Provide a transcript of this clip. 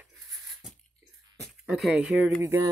Okay, here we go.